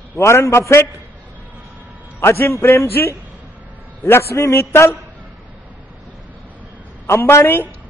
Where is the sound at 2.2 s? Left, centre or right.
Left.